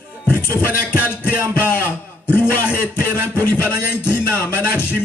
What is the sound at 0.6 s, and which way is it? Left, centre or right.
Music, left.